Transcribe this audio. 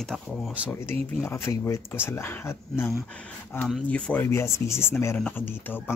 Ko. So, ito yung pinaka-favorite ko sa lahat ng Euphorbia species na meron ako dito.